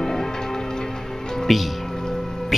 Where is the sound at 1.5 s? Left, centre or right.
Centre.